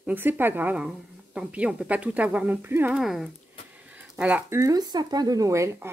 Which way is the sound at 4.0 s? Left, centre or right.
Centre.